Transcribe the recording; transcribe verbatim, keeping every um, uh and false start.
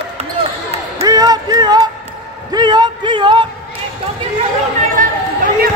D up, D up, D up, D up. Don't get her, Nyla. Don't get